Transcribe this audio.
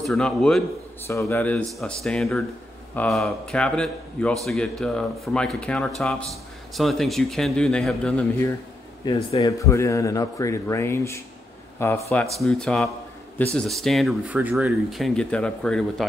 They're not wood, so that is a standard cabinet. You also get Formica countertops. Some of the things you can do, and they have done them here, is they have put in an upgraded range, flat smooth top. This is a standard refrigerator. You can get that upgraded with